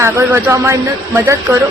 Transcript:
આગળ વધવામાં એમને મદદ કરો.